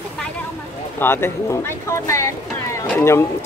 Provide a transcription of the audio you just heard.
អត់ទេខ្ញុំ ថតមែន ខ្ញុំ។